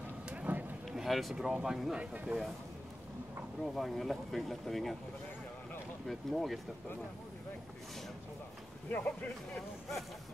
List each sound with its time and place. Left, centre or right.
0.3 s a sound: right
0.9 s a sound: centre
1.4 s speech: centre
2.0 s speech: right
3.6 s speech: centre
6.0 s speech: centre
8.8 s speech: left